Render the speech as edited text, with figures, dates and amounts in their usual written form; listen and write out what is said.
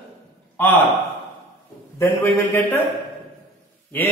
R. Then we will get A.